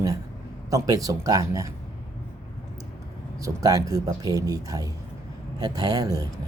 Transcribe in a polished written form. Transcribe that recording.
นะต้องเป็นสงกรานต์นะ สงกรานต์คือประเพณีไทย แท้ๆเลยนะ